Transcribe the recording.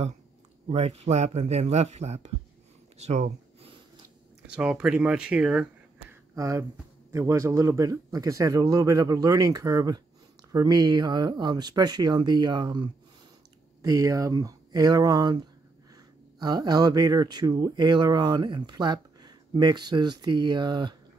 Right flap and then left flap. So it's all pretty much here. There was a little bit, like I said, a little bit of a learning curve for me, especially on the aileron, elevator to aileron and flap mixes. The